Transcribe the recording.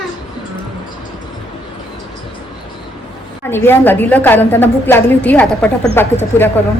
आणि विहानला दिलं कारण त्यांना भूक लागली होती. आता पटापट बाकीच्या पुऱ्या करून.